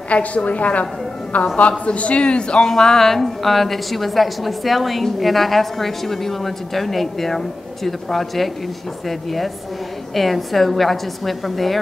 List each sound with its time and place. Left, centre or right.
0.1 s a woman's voice: left
2.6 s a woman's voice: centre